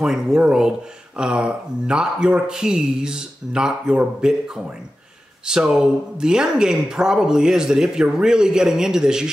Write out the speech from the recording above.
World, not your keys, not your Bitcoin. So the end game probably is that if you're really getting into this, you